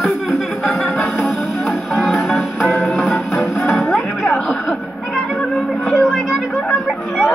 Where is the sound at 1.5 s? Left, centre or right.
Centre.